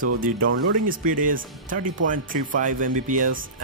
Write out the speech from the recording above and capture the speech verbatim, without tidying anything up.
So the downloading speed is thirty point three five Megabits.